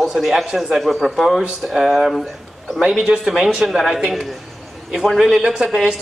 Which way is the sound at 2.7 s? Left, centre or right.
Right.